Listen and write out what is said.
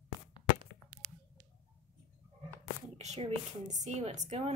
Make sure we can see what's going